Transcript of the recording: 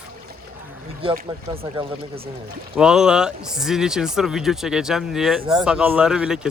Video atmaktan sakallarını kesemiyor. Valla sizin için sırf video çekeceğim diye Siz her sakalları bile.